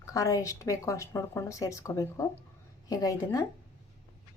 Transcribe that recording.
ಖಾರ ಎಷ್ಟು ಬೇಕೋ ಅಷ್ಟು ನೋಡಿಕೊಂಡು ಸೇರಿಸ್ಕೋಬೇಕು. ಈಗ ಇದನ್ನು.